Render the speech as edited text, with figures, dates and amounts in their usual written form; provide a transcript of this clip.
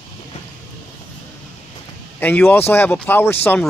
And you also have a power sunroof.